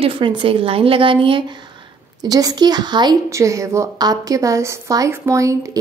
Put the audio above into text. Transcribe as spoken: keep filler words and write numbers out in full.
Difference से एक line लगानी है जिसकी हाइट जो है वो आपके पास पाँच पॉइंट।